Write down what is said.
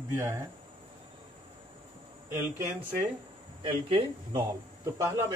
दिया है एल्केन से एल्केनॉल। तो पहला।